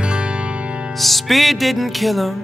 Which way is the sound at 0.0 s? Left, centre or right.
Right.